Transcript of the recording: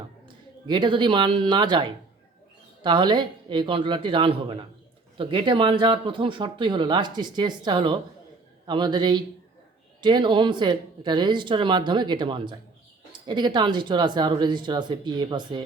গেটে যদি মান না যায় তাহলে এই কন্ট্রোলারটি রান হবে না। তো গেটে মান যাওয়ার প্রথম শর্তই হলো, লাস্ট স্টেজটা হলো আমাদের এই 10 ওহমসের একটা রেজিস্টারের মাধ্যমে গেটে মান যায়। এদিকে ট্রানজিস্টর আছে, আরও রেজিস্টার আছে, পিএফ আছে।